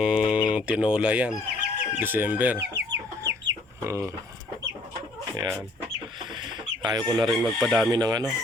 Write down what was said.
Tinola yan. December. Yan. Ayaw ko na rin magpadami ng ano.